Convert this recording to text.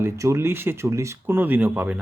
40-এ 40 কোনো দিনও পাবে না।